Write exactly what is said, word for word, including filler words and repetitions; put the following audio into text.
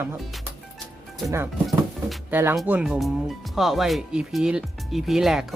ำครับ กล้วยน้ำ แต่หลังปุ่นผมเพาะไว้ อี พี อี พี แรก